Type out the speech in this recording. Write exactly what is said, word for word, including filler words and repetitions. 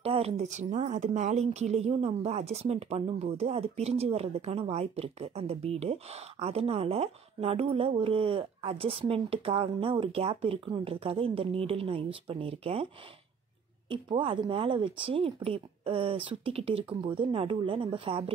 இருந்துச்சுன்னா அது மேலேயும் கீழேயும் நம்ம அட்ஜஸ்ட்மெண்ட் பண்ணும்போது அது பிரிஞ்சு வர்றதுக்கான வாய்ப்பு இருக்குது அந்த பீடு. அதனால் நடுவில் ஒரு அட்ஜஸ்ட்மெண்ட்டுக்கான ஒரு கேப் இருக்கணுன்றதுக்காக இந்த நீடில் நான் யூஸ் பண்ணியிருக்கேன். இப்போது அது மேலே வச்சு இப்படி சுற்றிக்கிட்டு இருக்கும்போது நடுவில் நம்ம ஃபேப்ரிக்.